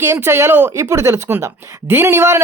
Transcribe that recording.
ఏం చేయాలో ఇప్పుడు తెలుసుకుందాం. దీని నివారణ.